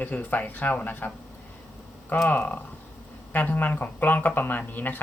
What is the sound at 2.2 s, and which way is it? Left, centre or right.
Speech, left.